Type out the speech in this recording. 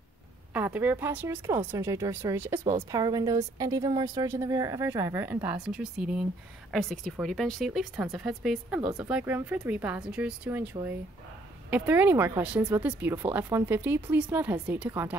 At the rear, passengers can also enjoy door storage as well as power windows and even more storage in the rear of our driver and passenger seating. Our 60/40 bench seat leaves tons of headspace and loads of legroom for three passengers to enjoy. If there are any more questions about this beautiful F-150, please do not hesitate to contact